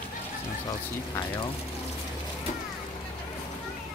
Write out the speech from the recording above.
香烧鸡排哦。